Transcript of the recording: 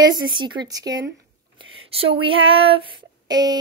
Here's the secret skin. So we have a